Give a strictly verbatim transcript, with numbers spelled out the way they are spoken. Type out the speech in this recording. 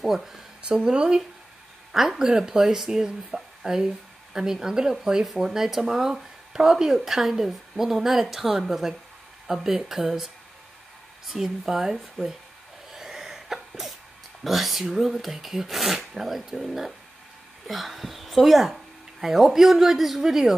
Four. So literally, I'm gonna play season five. I mean, I'm gonna play Fortnite tomorrow. Probably a kind of, well, no, not a ton, but like a bit, cause season five. Wait. Bless you, Roman. Thank you. I like doing that. So yeah, I hope you enjoyed this video.